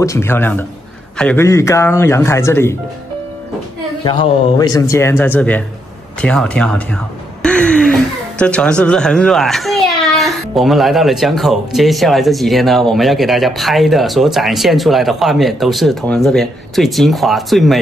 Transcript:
都挺漂亮的，还有个浴缸、阳台这里，然后卫生间在这边，挺好，挺好，挺好。这床是不是很软？对呀。我们来到了江口，接下来这几天呢，我们要给大家拍的所展现出来的画面，都是铜仁这边最精华、最美。